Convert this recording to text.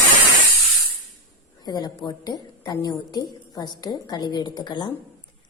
இதில் போட்டு தண்ணி ஊற்றி ஃபஸ்ட்டு கழுவி எடுத்துக்கலாம்.